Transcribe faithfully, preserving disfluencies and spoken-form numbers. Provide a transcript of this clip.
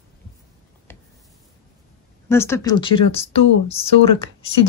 Наступил черед сто сорок седьмой.